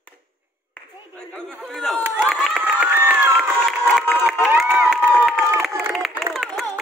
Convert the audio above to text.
হাততালি দাও।